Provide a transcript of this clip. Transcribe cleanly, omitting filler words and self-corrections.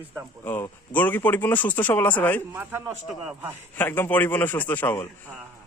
দাম পড়বে। ও, গরু কি পরিপূর্ণ সুস্থ সবল আছে ভাই? মাথা নষ্ট করা ভাই। একদম পরিপূর্ণ সুস্থ সবল। হ্যাঁ।